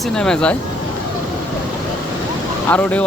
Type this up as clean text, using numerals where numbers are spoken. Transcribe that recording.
নেমে যায়। আরও ঢেউ।